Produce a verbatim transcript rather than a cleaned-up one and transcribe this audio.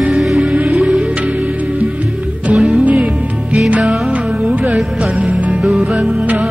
കുഞ്ഞിക്കിനാവുകൾ കണ്ടുറങ്ങാ.